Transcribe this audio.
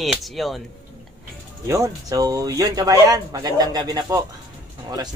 Minutes, yun. Yun. So, yun kabayan. Magandang gabi na po. Ang oras.